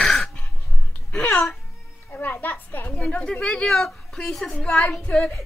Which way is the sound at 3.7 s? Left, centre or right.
Centre.